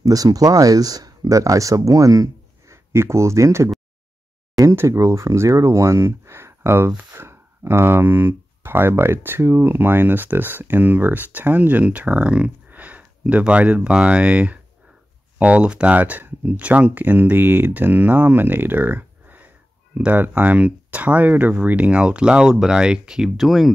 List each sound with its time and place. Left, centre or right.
0.0 s speech: right; by 23.7 s centre